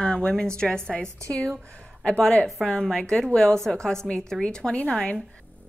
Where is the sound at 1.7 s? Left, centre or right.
Left.